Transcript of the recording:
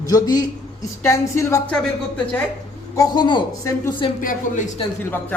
যদি স্ট্যান্সিল বাচ্চা বের করতে চায়, কখনো same to same pair করলে স্ট্যান্সিল বাচ্চা।